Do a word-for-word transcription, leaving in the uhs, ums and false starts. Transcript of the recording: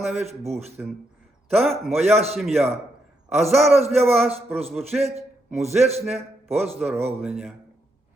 Буштин та моя сім'я. А зараз для вас прозвучить музичне поздоровлення.